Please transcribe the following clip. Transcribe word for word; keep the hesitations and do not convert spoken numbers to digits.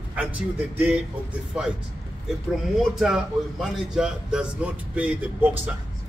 Until the day of the fight. A promoter or a manager does not pay the boxer.